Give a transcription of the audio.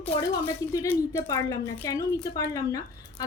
পরেও আমরা কিন্তু এটা নিতে পারলাম না। কেন নিতে পারলাম না?